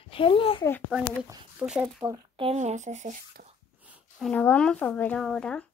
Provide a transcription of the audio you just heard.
Yo les respondí, puse: ¿por qué me haces esto? Bueno, vamos a ver ahora.